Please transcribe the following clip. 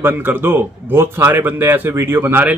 बंद कर दो। बहुत सारे बंदे ऐसे वीडियो बना रहे।